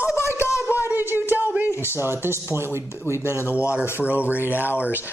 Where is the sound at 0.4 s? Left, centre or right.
Left.